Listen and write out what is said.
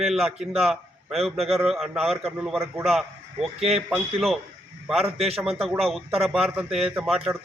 కింద మహబూబ్ నగర్, నాగర్ కర్నూలు వరకు కూడా ఒకే పంక్తిలో భారతదేశం అంతా కూడా ఉత్తర భారత్ అంతా ఏదైతే మాట్లాడుతుందో.